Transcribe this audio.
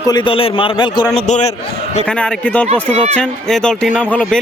কলি দলের মার্বেল কুড়ানোর দৌড়ের এখানে আরেকটি দল প্রস্তুত হচ্ছেন। এই দলটির নাম হলো।